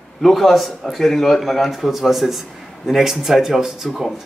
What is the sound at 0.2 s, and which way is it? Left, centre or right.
Speech, centre.